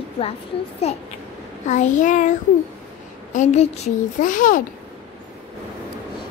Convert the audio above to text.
Gruffalo said, "I hear a who in the trees ahead."